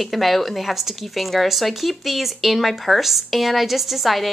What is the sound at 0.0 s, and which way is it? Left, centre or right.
A woman's voice, centre.